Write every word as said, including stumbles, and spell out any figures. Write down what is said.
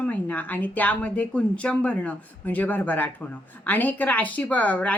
महिना आणि त्यामध्ये कुंचम भरणं म्हणजे भरभराट होणं. अनेक राशी.